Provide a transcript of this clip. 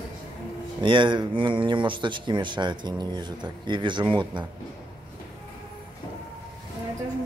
Мне, может, очки мешают, я не вижу так. Я вижу мутно. Я тоже.